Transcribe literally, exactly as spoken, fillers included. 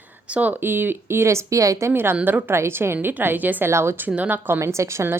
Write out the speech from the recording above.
So ఈ ఈ recipe అయితే మీరు అందరూ ట్రై చేయండి. ట్రై చేసి ఎలా వచ్చిందో నాకు కామెంట్ సెక్షన్లో.